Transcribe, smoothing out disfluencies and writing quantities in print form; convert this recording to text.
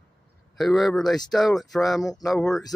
Whoever they stole it from won't know where it's